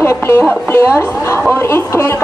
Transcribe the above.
Players और इस खेल।